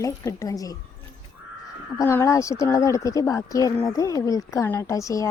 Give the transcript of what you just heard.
കിട്ടുകയും ചെയ്യും. അപ്പോൾ നമ്മൾ ആവശ്യത്തിനുള്ളത് എടുത്തിട്ട് ബാക്കി വരുന്നത് വിൽക്കുകയാണ് കേട്ടോ ചെയ്യുക.